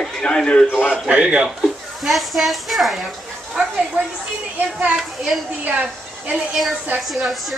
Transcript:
69 there is the last one. There you go. Test, test. Here I am. Okay, well, you see the impact in the intersection, I'm sure.